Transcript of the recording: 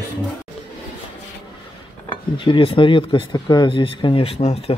Интересная редкость такая здесь, конечно, это.